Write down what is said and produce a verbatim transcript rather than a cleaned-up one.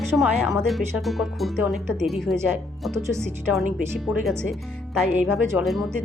সময় আমাদের pressure cooker খুলতে অনেকটা দেরি হয়ে যায়, অথচ সিটিটা অনেক বেশি পড়ে গেছে, তাই এইভাবে জলের মধ্যে।